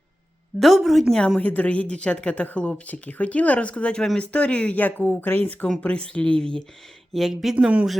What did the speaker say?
Доброго дня, мої дорогі дівчатка та хлопчики. Хотіла розказати вам історію, як у українському прислів'ї, як бідному.